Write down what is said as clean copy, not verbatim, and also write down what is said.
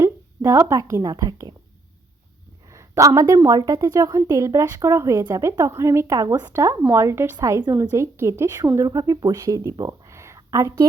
দেওয়া বাকি না থাকে। তো আমাদের মলটাতে যখন তেল ব্রাশ করা হয়ে যাবে তখন আমি কাগজটা মল্টের সাইজ অনুযায়ী কেটে সুন্দরভাবে বসিয়ে দিব। আর কেক।